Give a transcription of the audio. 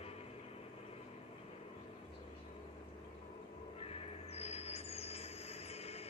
(no speech)